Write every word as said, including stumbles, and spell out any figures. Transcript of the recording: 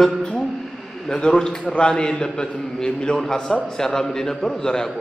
ሁለቱ ነገሮች ቅራኔ የለበትም የሚለውን ሀሳብ ሲያራምድ የነበረው ዘርዓ ያዕቆብ።